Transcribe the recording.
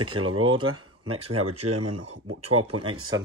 Particular order. Next we have a German 12.8 cm.